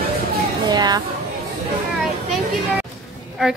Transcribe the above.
Yeah. All right, thank you very much.